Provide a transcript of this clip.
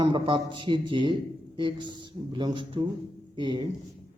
আমরা পাচ্ছি যে x belongs to A.